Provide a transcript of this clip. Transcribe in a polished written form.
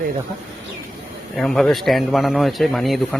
এই দেখো এরকমভাবে স্ট্যান্ড বানানো হয়েছে, বানিয়ে দুখানা।